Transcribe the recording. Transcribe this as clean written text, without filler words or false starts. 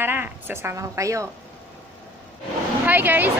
Tara, sasama ko kayo. Hi guys!